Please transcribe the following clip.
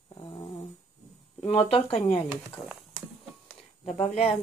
Но только не оливковый. Добавляем.